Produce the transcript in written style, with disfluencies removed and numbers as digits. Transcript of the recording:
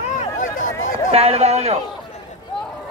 پهلوان.